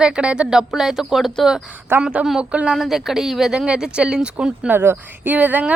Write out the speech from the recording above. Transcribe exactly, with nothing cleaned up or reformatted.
ఇక్కడైతే డప్పులు అయితే కొడుతూ తమ తమ మొక్కులు అనేది ఇక్కడ ఈ విధంగా అయితే చెల్లించుకుంటున్నారు. ఈ విధంగా.